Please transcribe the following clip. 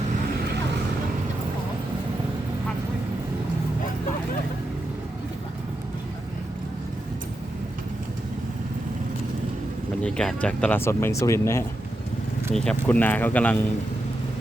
บรรยากาศจากตลาดสดเมืองสุรินทร์นะฮะ นี่ครับคุณนาเขากำลัง